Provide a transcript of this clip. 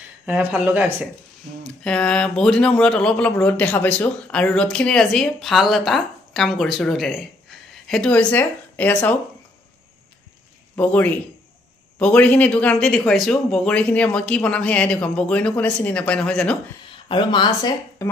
ভাল লগা হৈছে। বহুদিনৰ মূৰত অলপ অলপ ৰ'দ দেখা পাইছোঁ আৰু ৰ'দখিনিৰ আজি ভাল এটা কাম কৰিছোঁ ৰ'দেৰে। সেইটো হৈছে এয়া চাওক বগৰী। বগৰীখিনি এইটো কাৰণতে দেখুৱাইছোঁ, বগৰীখিনিৰে মই কি বনাম সেয়াই দেখুৱাম। বগৰীনো কোনে চিনি নাপায় নহয় জানো? আৰু মা আছে।